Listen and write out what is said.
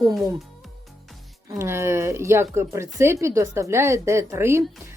Як прицепі доставляє D3.